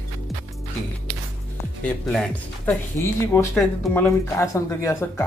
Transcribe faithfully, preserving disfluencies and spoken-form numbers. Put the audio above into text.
ही हे plants. तर ही जी गोष्ट आहे ती तुम्हाला मी काय सांगतो की असं का.